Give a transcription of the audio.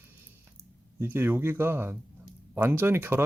이게 여기가 완전히 결합.